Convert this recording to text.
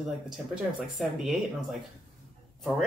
Like the temperature, it was like 78, and I was like, for real?